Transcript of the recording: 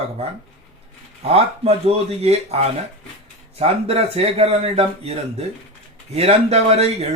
பகவான் ஆத்ம ஜோதியே ஆன சந்திரசேகரனிடம் இருந்து இறந்தவரை.